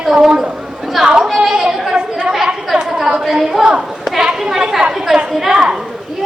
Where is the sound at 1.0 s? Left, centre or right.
Right.